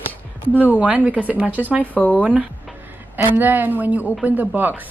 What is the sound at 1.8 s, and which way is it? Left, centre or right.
Speech, centre.